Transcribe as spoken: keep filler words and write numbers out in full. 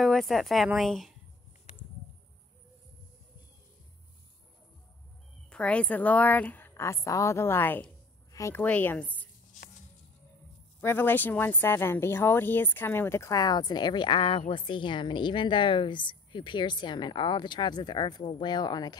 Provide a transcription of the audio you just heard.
What's up, family? Praise the Lord. I saw the light. Hank Williams. Revelation one seven, behold, he is coming with the clouds, and every eye will see him, and even those who pierced him, and all the tribes of the earth will wail on account.